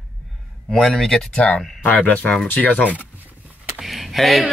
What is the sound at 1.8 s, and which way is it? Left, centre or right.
Speech, left.